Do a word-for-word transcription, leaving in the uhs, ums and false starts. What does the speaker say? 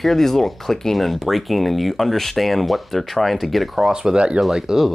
Hear these little clicking and breaking and you understand what they're trying to get across with that, you're like, ooh.